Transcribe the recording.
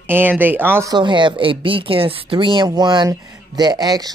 And they also have a Beacons 3-in-1 that actually